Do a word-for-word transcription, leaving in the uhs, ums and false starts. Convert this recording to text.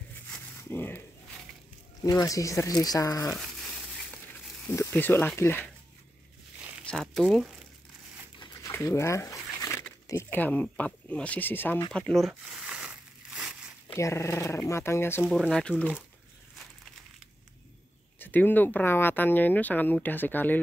Ya. Ini masih tersisa untuk besok lagi lah. Satu, dua, tiga, empat. Masih sisa empat lur. Biar matangnya sempurna dulu. Jadi untuk perawatannya ini sangat mudah sekali.